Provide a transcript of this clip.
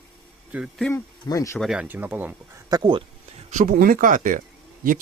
Тим менше варіантів на поломку. Так от, щоб уникати.